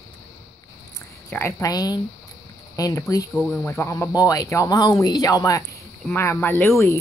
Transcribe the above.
So I was playing in the preschool room with all my boys, all my homies, all my Louie.